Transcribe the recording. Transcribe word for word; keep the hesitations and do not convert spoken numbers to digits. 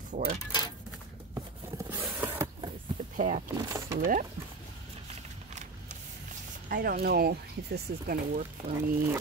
For. There's the packing slip. I don't know if this is gonna work for me.